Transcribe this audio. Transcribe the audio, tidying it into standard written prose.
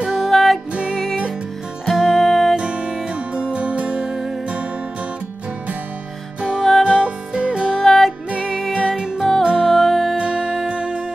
Like me anymore. Oh, I don't feel like me anymore.